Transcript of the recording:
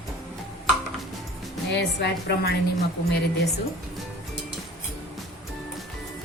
એ સ્વાદ પ્રમાણે નિમક ઉમેરી દેશું.